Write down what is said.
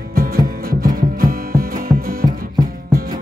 (no speech)